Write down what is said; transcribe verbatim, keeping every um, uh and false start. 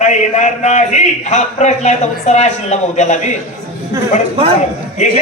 येणार नाही. हा प्रश्न आहे तर उत्तर असेल ना भाऊ त्याला बी. पण तू सांग. एक.